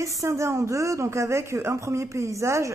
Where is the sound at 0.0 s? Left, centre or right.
Right.